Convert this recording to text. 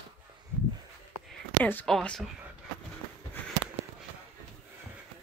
And it's awesome.